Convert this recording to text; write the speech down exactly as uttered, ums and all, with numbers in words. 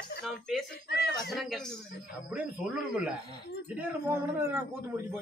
நாம் பேசக்கூடிய வசனங்கள் அப்படின்னு சொல்லணும்ல. திடீர்னு போகணும்னு நான் கூத்து முடிஞ்சு போச்சு.